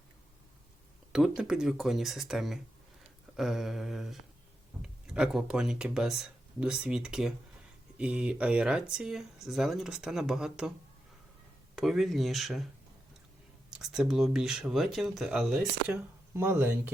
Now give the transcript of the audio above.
Тут на підвіконні системі аквапоніки без досвідки і аерації зелень росте набагато повільніше. Стебло більше витягнуте, а листя маленьке.